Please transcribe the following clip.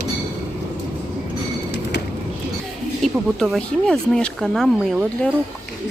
І побутова хімія, знижка на мило для рук.